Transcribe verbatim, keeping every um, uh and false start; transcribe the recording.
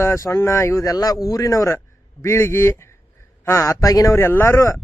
ಸೊಣ್ಣ ಇವುದೆಲ್ಲ ಊರಿನವ್ರ, ಬೀಳಗಿ, ಹಾಂ, ಅತ್ತಾಗಿನವ್ರು ಎಲ್ಲರೂ.